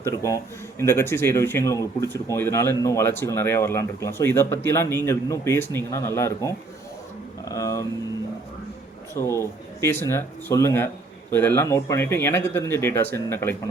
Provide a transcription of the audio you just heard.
இருக்கும், இந்த கட்சி செய்கிற விஷயங்கள் உங்களுக்கு பிடிச்சிருக்கும், இதனால இன்னும் வளர்ச்சிகள் நிறையா வரலான்னு இருக்கலாம். ஸோ இதை பற்றிலாம் நீங்கள் இன்னும் பேசுனீங்கன்னா நல்லாயிருக்கும். ஸோ பேசுங்க, சொல்லுங்கள். ஸோ இதெல்லாம் நோட் பண்ணிவிட்டு எனக்கு தெரிஞ்ச டேட்டாஸ் என்ன கலெக்ட் பண்ண.